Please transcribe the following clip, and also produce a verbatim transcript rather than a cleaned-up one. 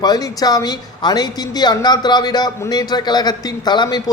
பழனிசாமி, அனைத்திந்திய அண்ணா திராவிட முன்னேற்றக் கழகத்தின் தலைமை.